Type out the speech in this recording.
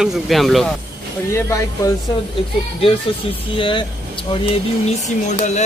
सकते हैं हम लोग। और ये बाइक पल्सर 150 सीसी है और ये भी 19 मॉडल है।